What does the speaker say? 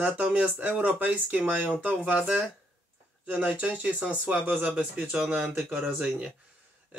Natomiast europejskie mają tą wadę, że najczęściej są słabo zabezpieczone antykorozyjnie.